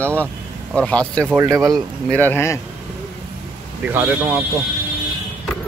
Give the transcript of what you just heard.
हुआ और हाथ से फोल्डेबल मिरर हैं, दिखा देता हूँ आपको।